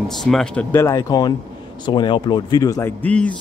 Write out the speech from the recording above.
Smash the bell icon so when I upload videos like these,